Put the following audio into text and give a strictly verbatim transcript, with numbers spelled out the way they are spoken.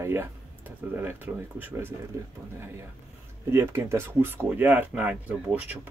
Tehát az elektronikus vezérlőpanelje. Egyébként ez Husco gyártmány, ez a Bosch.